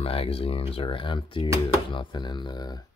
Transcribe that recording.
Magazines are empty. There's nothing in the